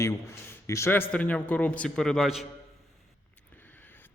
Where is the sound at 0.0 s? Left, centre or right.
Left.